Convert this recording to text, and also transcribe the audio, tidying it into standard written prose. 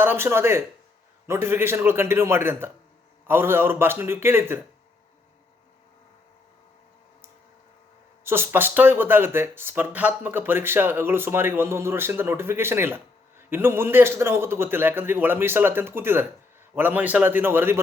ಸಾರಾಂಶನೂ ಅದೇ, ನೋಟಿಫಿಕೇಷನ್ಗಳು ಕಂಟಿನ್ಯೂ ಮಾಡಿರಿ ಅಂತ ಅವ್ರ ಭಾಷಣ ನೀವು ಕೇಳಿರ್ತೀರ. ಸೊ ಸ್ಪಷ್ಟವಾಗಿ ಗೊತ್ತಾಗುತ್ತೆ, ಸ್ಪರ್ಧಾತ್ಮಕ ಪರೀಕ್ಷೆಗಳು ಸುಮಾರಿಗೆ ಒಂದು ವರ್ಷದಿಂದ ನೋಟಿಫಿಕೇಷನ್ ಇಲ್ಲ. ಇನ್ನು ಮುಂದೆ ಎಷ್ಟು ದಿನ ಹೋಗುತ್ತೋ ಗೊತ್ತಿಲ್ಲ. ಯಾಕಂದ್ರೆ ಈಗ ಒಳ ಮೀಸಲಾತಿ ಅಂತ ಕೂತಿದ್ದಾರೆ, ಒಳ ಮೀಸಲಾತಿನ ವರದಿ.